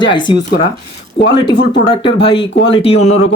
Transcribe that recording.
আইসি use করা। কোয়ালিটিফুল প্রোডাক্টের ভাই কোয়ালিটি অন্যরকম।